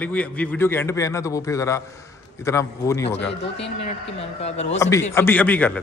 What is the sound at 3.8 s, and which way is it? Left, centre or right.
Speech, left.